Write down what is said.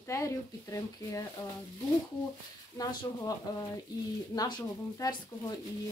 Волонтерів, підтримки духу нашого і нашого волонтерського, і